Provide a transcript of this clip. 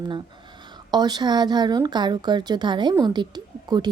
না। অসাধারণ কারুকার্য ধারায় মন্দিরটি গঠিত।